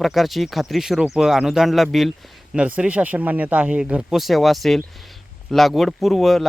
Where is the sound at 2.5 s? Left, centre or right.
Right.